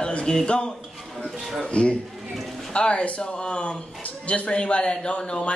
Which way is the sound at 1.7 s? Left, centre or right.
Left.